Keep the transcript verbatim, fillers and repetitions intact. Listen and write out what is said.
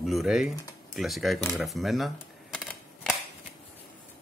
Blu-ray, κλασικά εικονογραφημένα.